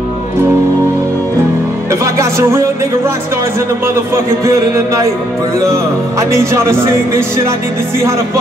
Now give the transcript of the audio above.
If I got some real nigga rock stars in the motherfucking building tonight, I need y'all to sing this shit. I need to see how the fuck.